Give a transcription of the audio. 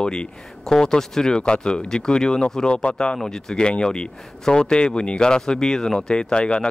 おり、高吐出流かつ軸流のフローパターンの実現より、想定部にガラスビーズの停滞がな。